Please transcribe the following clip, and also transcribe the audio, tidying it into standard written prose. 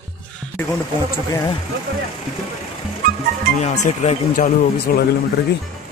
कुंड पहुंच चुके हैं। यहाँ से ट्रैकिंग चालू होगी 16 किलोमीटर की।